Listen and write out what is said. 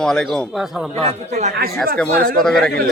আলাইকুম। আজকে মরিচ কত করে কিনলেন?